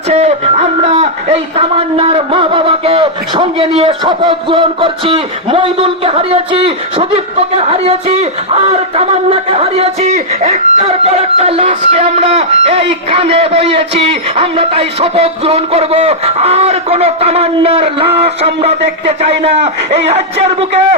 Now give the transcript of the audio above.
আমরা এই তামান্নার মা বাবাকে সঙ্গে নিয়ে শপথ গ্রহণ করছি। মইদুলকে হারিয়েছি, সুদীপ্তকে হারিয়েছি, আর তামান্নাকে হারিয়েছি। একটার পর একটা লাশকে আমরা এই কাঁধে বইয়েছি। আমরা তাই শপথ গ্রহণ করব, আর কোন তামান্নার লাশ আমরা দেখতে চাই না এই রাজ্যের বুকে।